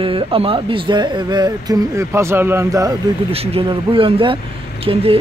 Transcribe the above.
Ama biz de ve tüm pazarlarında duygu düşünceleri bu yönde. Kendi